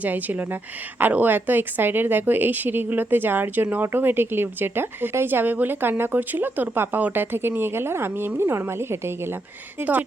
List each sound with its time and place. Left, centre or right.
0.0 s a woman's voice: right